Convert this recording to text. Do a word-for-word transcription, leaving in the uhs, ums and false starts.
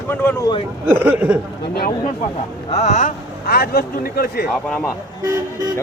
માંડવાનું હોય. હા હા, આ જ વસ્તુ નીકળશે. હા, પણ આમાં.